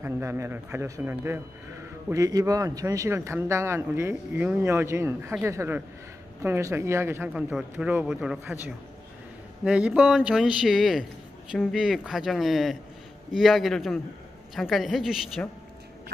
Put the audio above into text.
간담회를 가졌었는데요. 우리 이번 전시를 담당한 우리 윤여진 학예사를 통해서 이야기 잠깐 더 들어보도록 하죠. 네, 이번 전시 준비 과정의 이야기를 좀 잠깐 해주시죠.